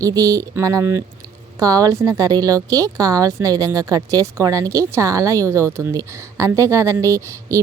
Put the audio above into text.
ఇది మనం కావలసిన కర్రీలోకి కావలసిన విధంగా కట్ చేసుకోవడానికి చాలా యూజ్ అవుతుంది. అంతేకాదండి, ఈ.